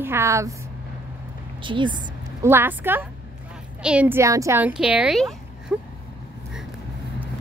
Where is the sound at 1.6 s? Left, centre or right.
Centre.